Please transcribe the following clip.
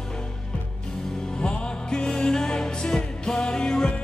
Heart connected, body.